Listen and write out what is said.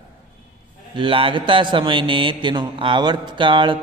લાગતા સમયને તેનો આવર્તકાળ.